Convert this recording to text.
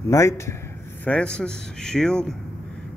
Knight Fasces Shield.